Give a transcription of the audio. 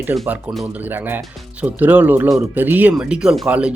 Park கொண்டு வந்திருக்கிறாங்க. So திருவள்ளூரில் ஒரு பெரிய மெடிக்கல் காலேஜ்.